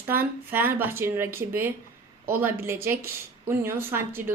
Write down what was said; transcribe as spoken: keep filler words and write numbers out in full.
Fenerbahçe'nin rakibi olabilecek Union Saint.